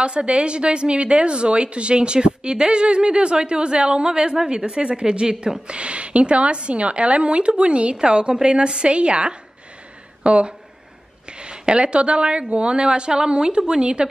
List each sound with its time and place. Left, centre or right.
0.0 s a woman's voice: right
5.7 s a woman's voice: right